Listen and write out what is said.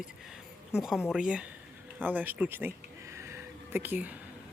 Мухомор є, але штучний. Такі.